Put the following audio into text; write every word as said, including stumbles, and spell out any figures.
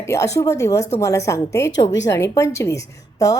अशुभ दिवस तुम्हाला सांगते चोवीस आणि पंचवीस. तर.